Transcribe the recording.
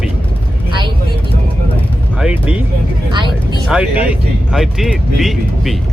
ITBP. ITBP.